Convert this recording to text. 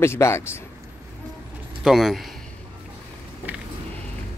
Garbage bags. Tomen.